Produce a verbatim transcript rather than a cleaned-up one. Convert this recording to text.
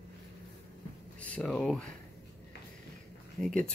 So it gets